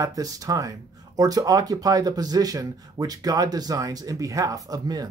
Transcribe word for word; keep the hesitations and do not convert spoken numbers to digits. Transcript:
At this time, or to occupy the position which God designs in behalf of men.